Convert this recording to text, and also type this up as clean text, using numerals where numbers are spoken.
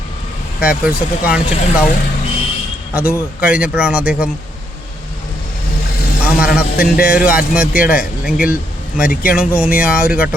പേപ്പേഴ്സൊക്കെ കാണിച്ചിട്ടുണ്ടാവും. അത് കഴിഞ്ഞപ്പോഴാണ് അദ്ദേഹം ആ മരണത്തിന്റെ ഒരു ആത്മഹത്യയുടെ അല്ലെങ്കിൽ മരിക്കണം തോന്നിയ ആ ഒരു ഘട്ടം.